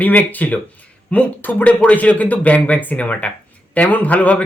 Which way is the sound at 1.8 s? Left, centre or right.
Left.